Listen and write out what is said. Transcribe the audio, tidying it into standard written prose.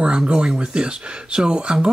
Where I'm going with this. So I'm going